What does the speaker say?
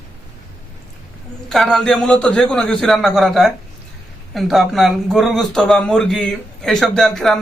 কাঁঠাল দিয়ে মূলত যে কোনো কিছু রান্না করা যায়, কিন্তু আপনার গরুর গোস্ত বা মুরগি এইসব দিয়ে আর কি রান্না।